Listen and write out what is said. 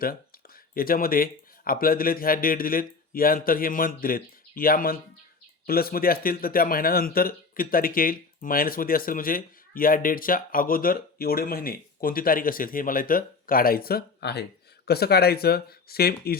तर याच्यामध्ये आपल्याला दिलेत, ह्या डेट दिलेत, यानंतर हे मंथ दिलेत. या मंथ प्लसमध्ये असतील तर त्या महिन्यानंतर किती तारीख येईल, मायनसमध्ये असेल म्हणजे या डेटच्या अगोदर एवढे महिने कोणती तारीख असेल, हे मला इथं काढायचं आहे. कसं काढायचं? सेम.